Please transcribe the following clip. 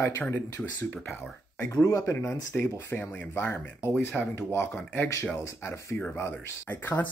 I turned it into a superpower. I grew up in an unstable family environment, always having to walk on eggshells out of fear of others. I constantly